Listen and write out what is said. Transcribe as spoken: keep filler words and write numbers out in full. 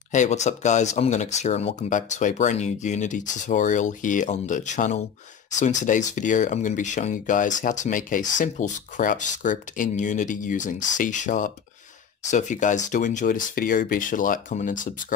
Hey, what's up guys, I'm Gonix here and welcome back to a brand new Unity tutorial here on the channel. So in today's video I'm going to be showing you guys how to make a simple crouch script in Unity using C sharp. So if you guys do enjoy this video, be sure to like, comment and subscribe.